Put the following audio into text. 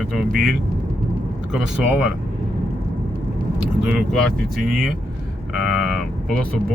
Автомобіль, кросовер, дуже в класній ціні. Просто.